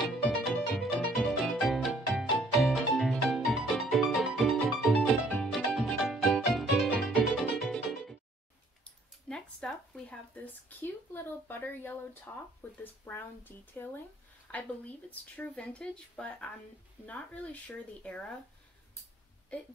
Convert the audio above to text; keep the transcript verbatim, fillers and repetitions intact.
Next up, we have this cute little butter yellow top with this brown detailing. I believe it's true vintage, but I'm not really sure the era. It